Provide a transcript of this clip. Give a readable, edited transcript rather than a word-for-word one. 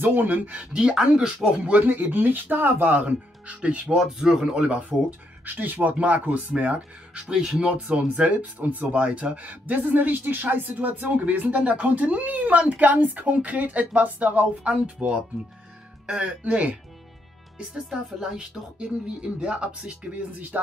Personen, die angesprochen wurden, eben nicht da waren. Stichwort Sören Oliver Vogt, Stichwort Markus Merk, sprich Notzon selbst und so weiter. Das ist eine richtig scheiß Situation gewesen, denn da konnte niemand ganz konkret etwas darauf antworten. Nee. Ist es da vielleicht doch irgendwie in der Absicht gewesen, sich da